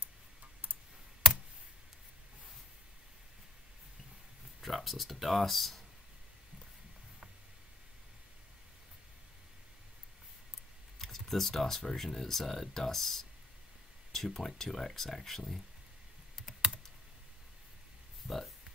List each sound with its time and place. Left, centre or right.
4.6 s speech: centre
11.0 s speech: centre
18.2 s a sound: centre